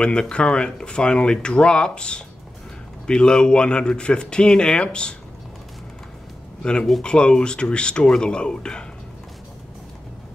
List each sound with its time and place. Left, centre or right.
0.0 s speech: centre
6.6 s speech: centre